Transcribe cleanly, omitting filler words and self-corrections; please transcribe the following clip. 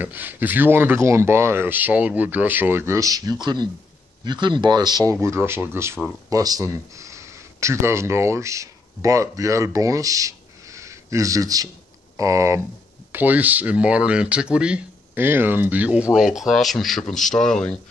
If you wanted to go and buy a solid wood dresser like this, you couldn't buy a solid wood dresser like this for less than $2,000. But the added bonus is its place in modern antiquity and the overall craftsmanship and styling.